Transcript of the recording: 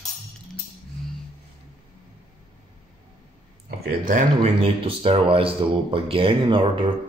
Okay, then we need to sterilize the loop again in order